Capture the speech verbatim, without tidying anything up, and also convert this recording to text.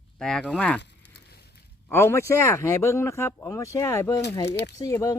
แตกออกมา เอามาแช่ให้เบิ้งนะครับ เอามาแช่ให้เบิ้งให้ FC เบิ้ง.